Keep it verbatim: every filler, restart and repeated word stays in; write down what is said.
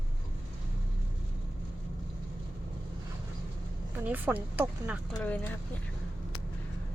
วันนี้ฝนตกหนักเลยนะครับเนี่ย